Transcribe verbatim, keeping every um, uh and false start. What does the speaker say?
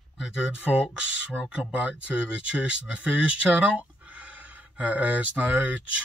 How you doing, folks? Welcome back to the Chasing the Phase channel. It is now